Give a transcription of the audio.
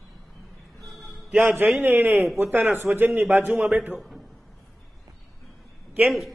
ત્યાં જઈને એણે પોતાના સ્વજનની બાજુમાં બેઠો. કેમ?